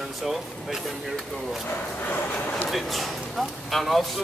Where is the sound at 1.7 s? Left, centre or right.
Left.